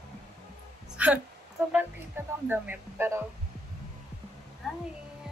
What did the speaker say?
Sobrang tita ng damit, pero, hi!